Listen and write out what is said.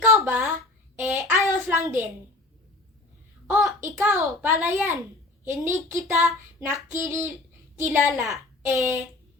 Ikaw ba? Eh, ayos lang din. Oh, ikaw pala yan. Hindi kita nakilala. Eh,